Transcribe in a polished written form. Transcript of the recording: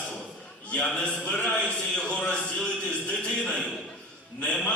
Я не збираюся його розділити з дитиною. Нема.